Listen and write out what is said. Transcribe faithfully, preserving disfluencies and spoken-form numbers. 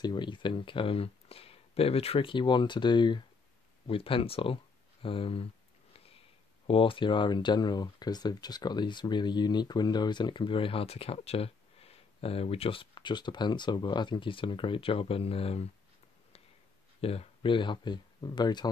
See what you think. Um, bit of a tricky one to do with pencil. Um, Haworthia are in general, because they've just got these really unique windows and it can be very hard to capture uh, with just, just a pencil, but I think he's done a great job, and um, yeah, really happy. Very talented.